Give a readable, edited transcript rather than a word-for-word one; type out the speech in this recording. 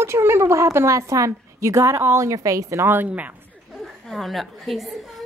Don't you remember what happened last time? You got it all in your face and all in your mouth. Oh no, he's...